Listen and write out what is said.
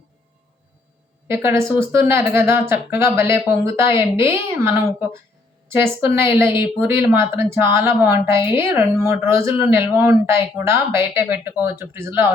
ఇక్కడ చూస్తున్నారు కదా, చక్కగా భలే పొంగుతాయండి. మనం చేసుకున్న ఇలా ఈ పూరీలు మాత్రం చాలా బాగుంటాయి. 2-3 రోజులు నిల్వ ఉంటాయి కూడా, బయటే పెట్టుకోవచ్చు, ఫ్రిడ్జ్లో.